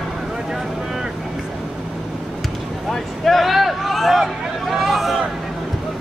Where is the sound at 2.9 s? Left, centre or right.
Centre.